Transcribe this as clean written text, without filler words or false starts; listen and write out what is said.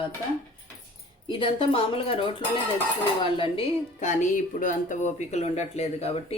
తర్వాత ఇదంతా మామూలుగా రోట్లోనే తెచ్చుకునే వాళ్ళండి, కానీ ఇప్పుడు అంత ఓపికలు ఉండట్లేదు కాబట్టి.